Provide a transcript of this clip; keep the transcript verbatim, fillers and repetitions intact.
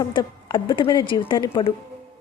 అద్భుతమైన జీవితాన్ని పడు.